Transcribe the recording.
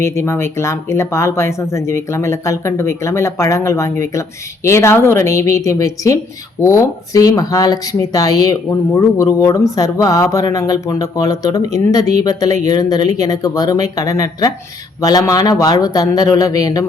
நைவேத்தியமாக வைக்கலாம், இல்லை பால் பாயசம் செஞ்சு வைக்கலாம், இல்லை கல்கண்டு வைக்கலாம், இல்லை பழங்கள் வாங்கி வைக்கலாம். ஏதாவது ஒரு நெய்வேத்தியம் வச்சு ஓம் ஸ்ரீ மகாலட்சுமி தாயே, உன் முழு உருவோடும் சர்வ ஆபரணங்கள் பூண்ட கோலத்தோடும் இந்த தீபத்தில் எழுந்தருளி எனக்கு வறுமை கடனற்ற வளமான வாழ்வு தந்தருள வேண்டும்.